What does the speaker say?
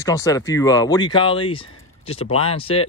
Just gonna set a few, what do you call these? Just a blind set.